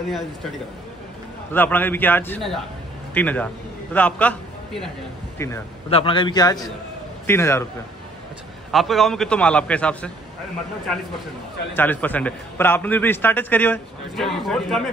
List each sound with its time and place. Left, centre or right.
1.5 s a man's voice: centre
8.7 s a man's voice: centre
11.7 s a man's voice: centre